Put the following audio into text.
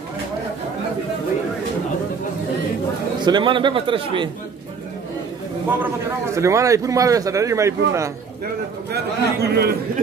سلیمان بیا پتر شوې. سلیمان ایپون مارو سره ما ایپون نه.